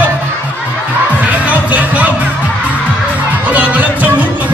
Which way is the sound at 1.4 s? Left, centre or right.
Right.